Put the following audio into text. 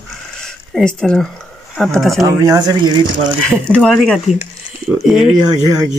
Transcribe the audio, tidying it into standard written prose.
इस तरह अब पता चलेगा। अब यहाँ से भी ये भी दोबारा दिखाती हूँ। ये भी आ गया।